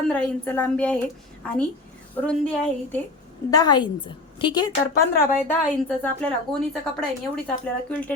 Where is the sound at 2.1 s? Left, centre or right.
Centre.